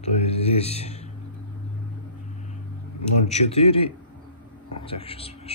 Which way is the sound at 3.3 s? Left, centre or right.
Centre.